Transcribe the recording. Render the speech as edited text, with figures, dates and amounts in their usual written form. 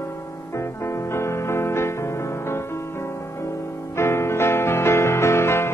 (no speech)